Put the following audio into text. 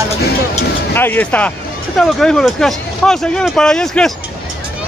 Ahí está. Está lo que dijo el Scratch. Vamos a seguirle para allá, Scratch.